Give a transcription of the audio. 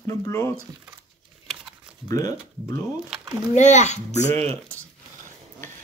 Den er bløt. Bløt? Bløt? Bløt. Bløt.